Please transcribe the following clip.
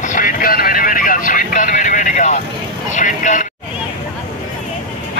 Sweet corn వేడివేడిగా, sweet corn వేడివేడిగా, sweet corn.